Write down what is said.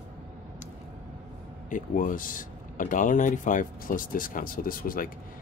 It was $1.95 plus discount, so this was like